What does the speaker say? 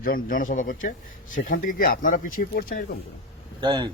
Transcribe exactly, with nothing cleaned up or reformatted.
জনসভা করছে, সেখান থেকে কি আপনারা পিছিয়ে পড়ছেন এরকম কোনো?